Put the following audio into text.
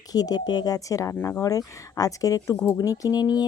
খিদে পেয়ে গেছে রান্নাঘরে। আজকের একটু ঘুগনি কিনে নিয়ে।